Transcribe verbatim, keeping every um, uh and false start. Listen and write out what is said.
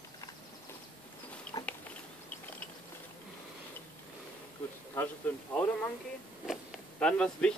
Gut, Tasche für den Powder Monkey. Dann was wichtig.